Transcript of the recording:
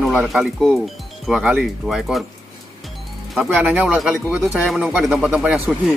Ular kaliko dua kali, dua ekor. Tapi anehnya ular kaliko itu saya menemukan di tempat-tempat yang sunyi.